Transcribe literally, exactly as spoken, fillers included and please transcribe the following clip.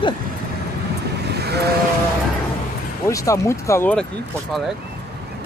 Uh, hoje está muito calor aqui em Porto Alegre.